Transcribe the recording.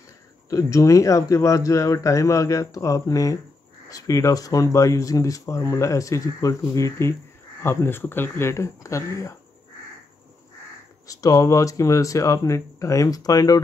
तो जो ही आपके पास जो है वो टाइम आ गया तो आपने speed of sound by using this formula s is equal to v t आपने इसको कैलकुलेट कर लिया। स्टॉप वॉच की मदद से आपने time find out.